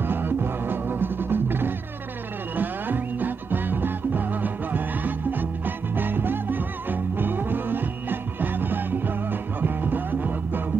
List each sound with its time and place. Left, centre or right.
0.0 s music: right